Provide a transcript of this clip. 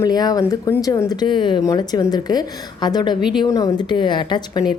வந்து கொஞ்சம் வந்துட்டு முளைச்சி வந்திருக்கு. அதோட வீடியோ நான் வந்துட்டு அட்டாச் பண்ணியிருக்கேன்.